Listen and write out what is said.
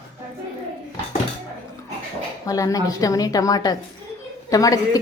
వాళ్ళ అన్నకి ఇష్టమని టమాటా. టమాటా.